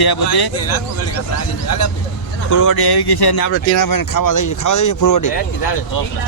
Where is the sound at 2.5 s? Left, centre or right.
Left.